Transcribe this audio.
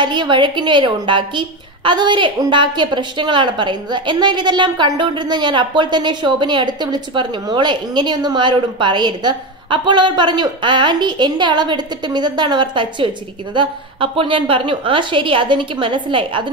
വലിയ വഴക്കിന് വരെ ഉണ്ടാക്കി. അതുവരെ ഉണ്ടാക്കിയ പ്രശ്നങ്ങളാണ് പറയുന്നത്. എന്നാൽ ഇതെല്ലാം കണ്ടുകൊണ്ടിരുന്ന ഞാൻ അപ്പോൾ തന്നെ ശോഭനയെ അടുത്ത് വിളിച്ചു പറഞ്ഞു, മോളെ ഇങ്ങനെയൊന്നും ആരോടും പറയരുത്. അപ്പോൾ അവർ പറഞ്ഞു, ആന്റി എന്റെ അളവെടുത്തിട്ടും ഇതെന്താണ് അവർ തച്ചു വെച്ചിരിക്കുന്നത്? അപ്പോൾ ഞാൻ പറഞ്ഞു, ആ ശരി, അതെനിക്ക് മനസ്സിലായി. അതിന്